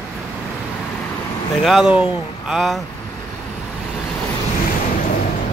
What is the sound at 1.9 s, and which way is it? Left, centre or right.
Speech, centre.